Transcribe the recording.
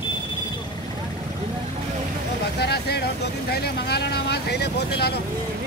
बकरा सेठ और 2-3 थैले मंगा लेना, वहाँ थैले बहुत ला लो।